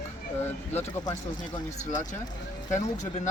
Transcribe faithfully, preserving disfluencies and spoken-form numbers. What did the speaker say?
E, Dlaczego Państwo z niego nie strzelacie? Ten łuk, żeby